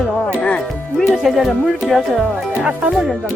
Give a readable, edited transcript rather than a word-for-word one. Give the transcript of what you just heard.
응. 우리 세대는 물 귀해서 다 사먹는다.